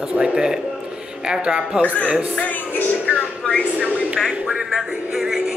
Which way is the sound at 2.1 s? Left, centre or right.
Right.